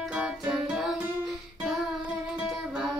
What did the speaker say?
का जय हे भारत।